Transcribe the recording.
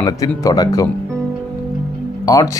தொடக்கம். ஆட்சி.